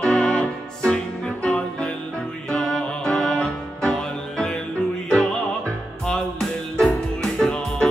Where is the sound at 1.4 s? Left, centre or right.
Centre.